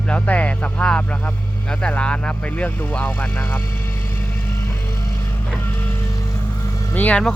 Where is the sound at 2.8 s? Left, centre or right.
Left.